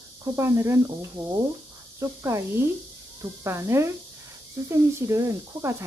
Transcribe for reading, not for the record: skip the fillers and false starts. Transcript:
코바늘은 5호, 쪽가위, 돗바늘, 수세미실은 코가 잘